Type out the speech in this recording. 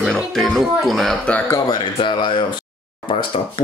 Minuuttia nukkunut ja tää kaveri täällä jo paistaa.